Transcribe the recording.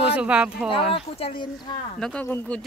สุภาพร แล้วก็ครูจรินค่ะ แล้วก็คุณครู